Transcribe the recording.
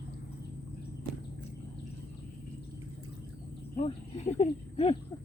โอ้ย